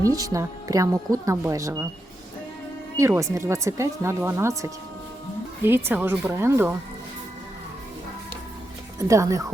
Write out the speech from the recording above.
Керамічна, прямокутна бежева. І розмір 25 на 12. Від цього ж бренду Дане.